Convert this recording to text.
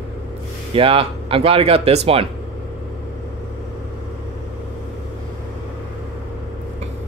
Yeah, I'm glad I got this one.